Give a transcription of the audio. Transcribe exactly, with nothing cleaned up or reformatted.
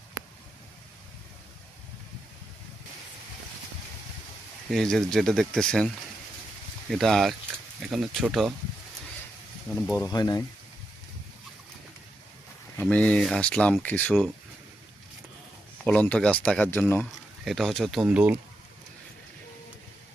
এই যে যেটা দেখতেছেন এটা আখ, এখানে ছোট, এখনো বড় হয় নাই। আমি আসলাম কিছু ফলন্ত গাছ থাকার জন্য। এটা হচ্ছে তন্দুল।